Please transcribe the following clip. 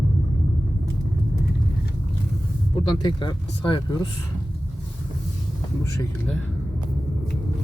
Buradan tekrar sağ yapıyoruz. Bu şekilde.